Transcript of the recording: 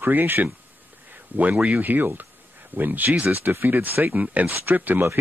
Creation. When were you healed? When Jesus defeated Satan and stripped him of